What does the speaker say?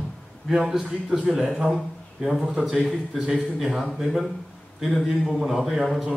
Wir haben das Glück, dass wir Leute haben, die einfach tatsächlich das Heft in die Hand nehmen, die nicht irgendwo umeinander jammern, sondern